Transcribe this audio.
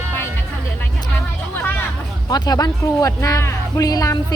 ไปนะเขาเรียกอะไรแถวบ้านกรวด อ๋อแถวบ้านกรวดนะ บุรีรัมย์